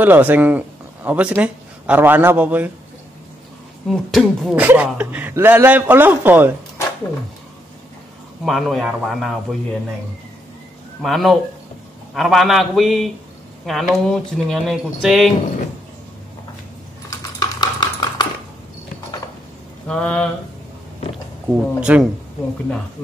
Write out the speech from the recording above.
Lho sing apa sih nih? Arwana apa apa iki? Mudeng buka. Lah lah apa? Manuk arwana apa iki eneng? Manuk arwana kuwi nganu jenengane kucing. Heeh. Kucing. Wong genah.